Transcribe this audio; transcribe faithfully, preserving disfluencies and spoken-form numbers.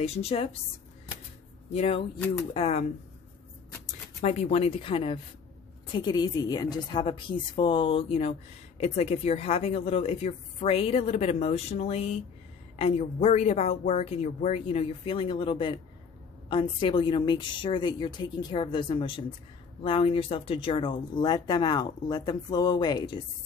Relationships. You know, you um, might be wanting to kind of take it easy and just have a peaceful, you know, it's like if you're having a little, if you're frayed a little bit emotionally and you're worried about work and you're worried, you know, you're feeling a little bit unstable, you know, make sure that you're taking care of those emotions, allowing yourself to journal, let them out, let them flow away. Just